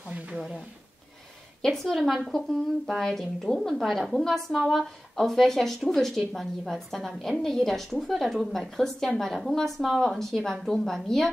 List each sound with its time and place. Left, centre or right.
0.1 s speech: centre
1.6 s a woman's voice: centre